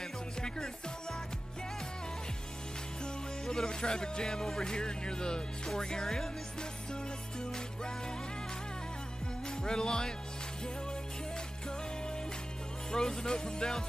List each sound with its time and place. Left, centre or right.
0.4 s music: centre
3.0 s music: centre
5.7 s speech: centre
6.9 s music: centre
9.5 s music: centre
12.9 s speech: centre